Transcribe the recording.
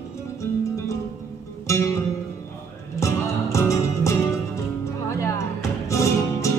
Vamos allá.